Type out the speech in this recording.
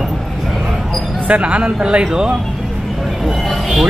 Sir ನಾನಂತಲ್ಲ, ಇದು.